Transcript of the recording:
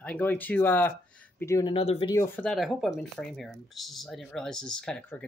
I'm going to be doing another video for that. I hope I'm in frame here. I didn't realize this is kind of crooked.